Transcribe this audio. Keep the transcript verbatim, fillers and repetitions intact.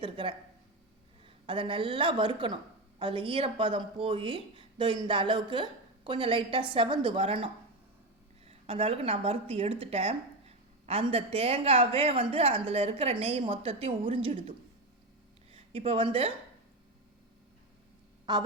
சேர்த்துருக்கிறேன். அதை நல்லா வறுக்கணும். அதில் ஈரப்பதம் போய் இதோ இந்த அளவுக்கு கொஞ்சம் லைட்டாக செவந்து வரணும். அந்த அளவுக்கு நான் வறுத்து எடுத்துட்டேன். அந்த தேங்காவே வந்து அதில் இருக்கிற நெய் மொத்தத்தையும் உறிஞ்சிடுது. இப்போ வந்து.